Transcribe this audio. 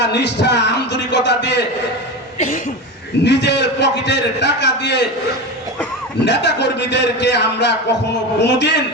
নিষ্ঠা, আন্তরিকতা দিয়ে, নিজের পকেটের টাকা দিয়ে নেতা কর্মীদেরকে আমরা কখনো কোনোদিন।